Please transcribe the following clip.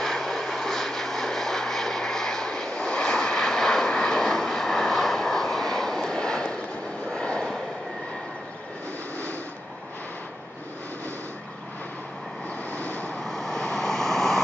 (no speech)